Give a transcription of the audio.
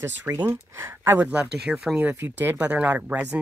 This reading. I would love to hear from you if you did, whether or not it resonated.